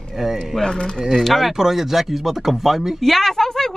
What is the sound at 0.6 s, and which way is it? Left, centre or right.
Speech, centre.